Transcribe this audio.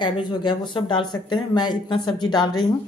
Cabbage हो गया, वो सब डाल सकते हैं। मैं इतना सब्जी डाल रही हूँ।